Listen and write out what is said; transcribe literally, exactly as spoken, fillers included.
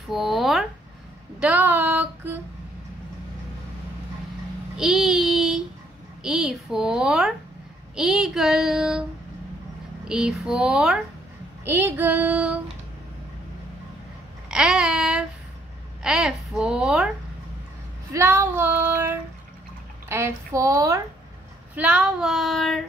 For duck. E. E for eagle. E for eagle. F. F for flower. F for flower.